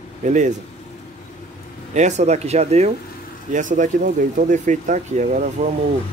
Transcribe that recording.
Beleza. Essa daqui já deu e essa daqui não deu. Então o defeito tá aqui. Agora vamos.